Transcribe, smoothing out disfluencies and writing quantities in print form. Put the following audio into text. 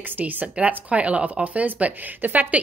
So that's quite a lot of offers. But the fact that